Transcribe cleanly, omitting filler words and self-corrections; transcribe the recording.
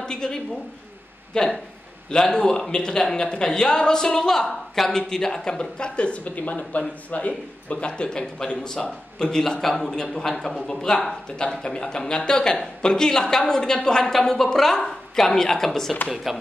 3,000 kan? Lalu Miqdad mengatakan, ya Rasulullah, kami tidak akan berkata seperti mana Bani Israel berkatakan kepada Musa, pergilah kamu dengan Tuhan kamu berperang. Tetapi kami akan mengatakan, pergilah kamu dengan Tuhan kamu berperang, kami akan beserta kamu.